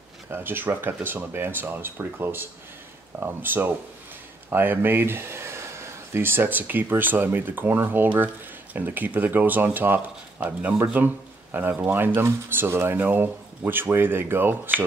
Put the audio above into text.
I just rough cut this on the bandsaw and it's pretty close. So I have made these sets of keepers. So I made the corner holder and the keeper that goes on top. I've numbered them and I've lined them so that I know which way they go. So